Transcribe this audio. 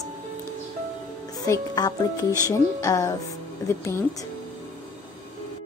Thick application of the paint.